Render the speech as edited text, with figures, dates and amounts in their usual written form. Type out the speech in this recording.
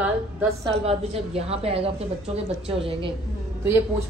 10 साल बाद भी जब यहाँ पे आएगा, आपके बच्चों के बच्चे हो जाएंगे, तो ये पूंछ।